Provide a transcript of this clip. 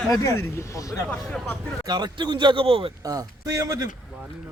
Correct Kunchacko Boban ചെയ്യാൻ പറ്റും.